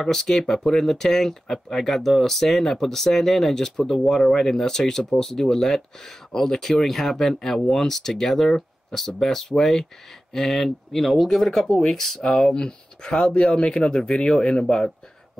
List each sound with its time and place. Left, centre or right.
0.0 s speech: centre